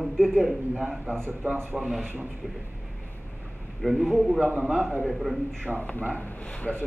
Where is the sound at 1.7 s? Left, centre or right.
Centre.